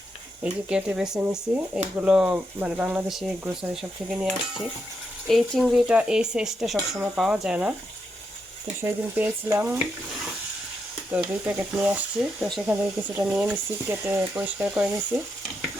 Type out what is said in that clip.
এই যে কেটে বেছে নিছি, এগুলো মানে বাংলাদেশি গ্রোসারি শপ থেকে নিয়ে আসছি। এই চিংড়িটা এই সাইজটা সবসময় পাওয়া যায় না, তো সেই দিন পেয়েছিলাম, তো 2 প্যাকেট নিয়ে আসছি। তো সেখান থেকে কিছুটা নিয়ে নিচ্ছি, কেটে পরিষ্কার করে নিছি।